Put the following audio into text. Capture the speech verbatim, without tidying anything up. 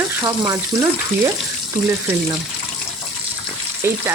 সব মাছগুলো ধুয়ে তুলে ফেললাম। এই।